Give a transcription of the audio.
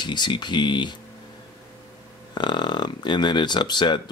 TCP, and then it's upset.